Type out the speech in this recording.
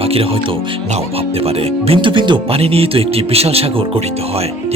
বাকিরা হয়তো নাও ভাবতে পারে। বিন্দু বিন্দু পানি নিয়ে তো একটি বিশাল সাগর গঠিত হয়।